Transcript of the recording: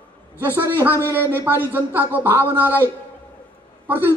जसरी हामीले नेपाली जनताको भावनालाई।